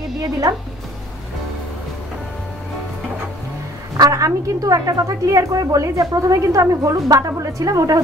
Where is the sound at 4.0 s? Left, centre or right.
Right.